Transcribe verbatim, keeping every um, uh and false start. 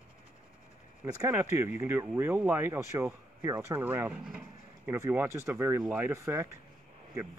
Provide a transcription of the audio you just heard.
And it's kinda up to you. You can do it real light. I'll show, here, I'll turn it around. You know, if you want just a very light effect, get